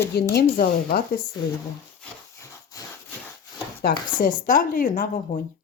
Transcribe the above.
Тоді ним заливати сливи. Так, все ставлю на вогонь.